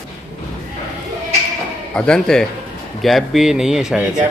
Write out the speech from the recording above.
अदंत है, गैप भी नहीं है शायद।